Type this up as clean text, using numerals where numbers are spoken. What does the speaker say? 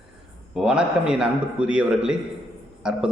வணக்கம் என் அன்புக்குரியவர்களே. அற்புதம்.